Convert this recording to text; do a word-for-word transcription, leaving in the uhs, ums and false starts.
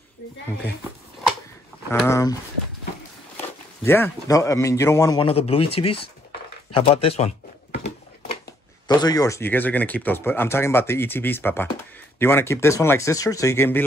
Okay. Um. Yeah. No, I mean, you don't want one of the blue E T Bs? How about this one? Those are yours. You guys are gonna keep those. But I'm talking about the E T Bs, Papa. Do you wanna keep this one like sister so you can be